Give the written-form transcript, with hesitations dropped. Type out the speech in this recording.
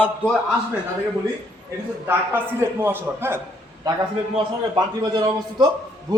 আসবেন তাদেরকে বলি, এটা হচ্ছে ঢাকা সিলেট মহাসড়ক। হ্যাঁ, ঢাকা সিলেট মহাসড়কের বান্টি বাজারে অবস্থিত।